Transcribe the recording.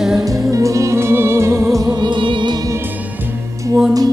我。